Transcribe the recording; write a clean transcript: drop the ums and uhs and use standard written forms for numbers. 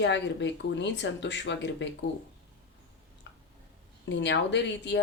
ಆಗಿರಬೇಕು, ನೀನು ಸಂತೋಷವಾಗಿರಬೇಕು. ನೀನು ಯಾವುದೇ ರೀತಿಯ.